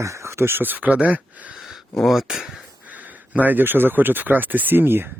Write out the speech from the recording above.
Хтось щось вкраде. От. Навіть якщо захочуть вкрасти сім'ї.